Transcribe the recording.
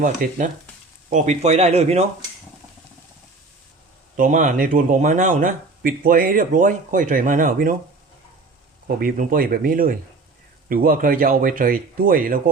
ว่าเสร็จนะ ก็ปิดไฟได้เลยพี่น้อง ต่อมาในส่วนของมะนาวนะ ปิดไฟให้เรียบร้อย ค่อยใส่มะนาวพี่น้อง ก็บีบลงไปแบบนี้เลย หรือว่าใครจะเอาไปใส่ถ้วยแล้วก็